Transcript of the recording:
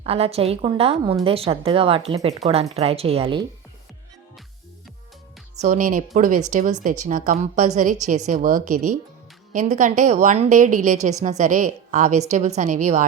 అలా చేయకుండా ముందే శ్రద్ధగా వాటిని పెట్టుకోవడానికి ట్రై చేయాలి. సో నేను ఎప్పుడు వెజిటేబుల్స్ తెచ్చినా కంపల్సరీ చేసే వర్క్ ఇది. ఎందుకంటే 1 డే డిలే చేసినా సరే ఆ వెజిటేబుల్స్ అనేవి.